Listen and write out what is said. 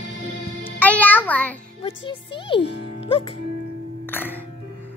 I love one. What do you see? Look.